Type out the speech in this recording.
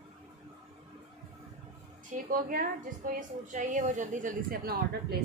ठीक हो गया। जिसको ये सूट चाहिए वो जल्दी जल्दी से अपना ऑर्डर प्लेस।